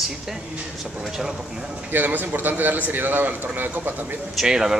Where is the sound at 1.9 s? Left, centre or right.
Right.